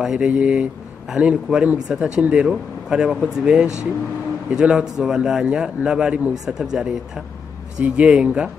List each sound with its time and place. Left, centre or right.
0.0 s a man's voice: centre